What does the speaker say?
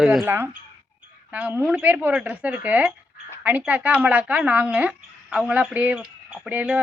வரலாம். நாங்கள் 3 பேர் போகிற ட்ரெஸ் இருக்குது. அனிதாக்கா, அமலாக்கா, நாங்கள். அவங்களாம் அப்படியே அப்படியே.